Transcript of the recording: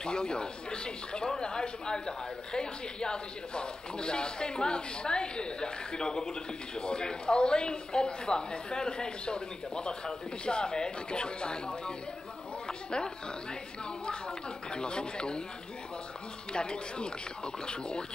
Jojo. Precies, gewoon een huis om uit te huilen. Geen psychiatrische gevallen. Systematisch weigeren. Ja, ik vind ook, we moeten kritischer worden. Alleen opvang en verder geen gesodemieter, want dat gaat natuurlijk niet samen, hè. Ik heb zo'n pijn hier. Ja, hier. Ik heb last van mijn tong. Nou, dit is niks. Ik heb ook last van mijn oortje.